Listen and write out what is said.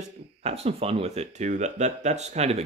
Just have some fun with it too. That's kind of a